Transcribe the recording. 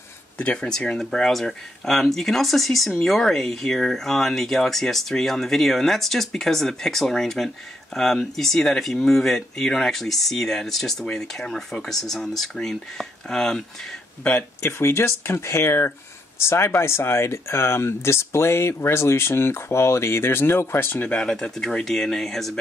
The difference here in the browser. You can also see some moiré here on the Galaxy S3 on the video, and that's just because of the pixel arrangement. You see that if you move it, you don't actually see that. It's just the way the camera focuses on the screen. But if we just compare side by side display resolution quality, there's no question about it that the Droid DNA has a